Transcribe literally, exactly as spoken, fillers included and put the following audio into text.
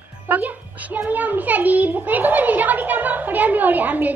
Oh iya, yang yang bisa dibuka itu kan di di kamar. Kalau diambil, diambil.